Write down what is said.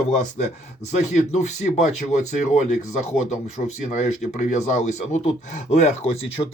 Власне, захід. Ну, всі бачили цей ролик з заходом, що всі нарешті прив'язалися. Ну, тут легко ці чотири.